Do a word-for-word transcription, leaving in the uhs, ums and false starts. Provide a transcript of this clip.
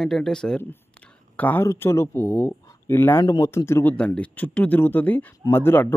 ఏంటంటే sir, car చొలుపు ఈ land మొత్తం తిరుగుద్దండి, చుట్టూ తిరుగుతుంది, మధ్యలో అడ్డు.